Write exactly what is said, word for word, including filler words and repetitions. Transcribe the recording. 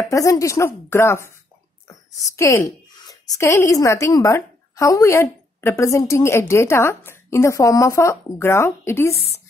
Representation of graph. Scale. Scale is nothing but how we are representing a data in the form of a graph. It is.